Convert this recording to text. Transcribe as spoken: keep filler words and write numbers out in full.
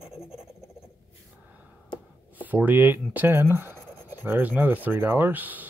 forty-eight and ten. There's another three dollars.